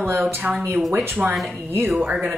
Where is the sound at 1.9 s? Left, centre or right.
Right.